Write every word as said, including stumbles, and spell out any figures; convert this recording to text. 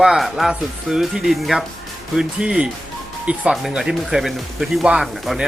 ว่าล่าสุดซื้อที่ดินครับ พื้นที่ อีกฝั่งหนึ่งอะที่มันเคยเป็นพื้นที่ว่างอะตอนนี้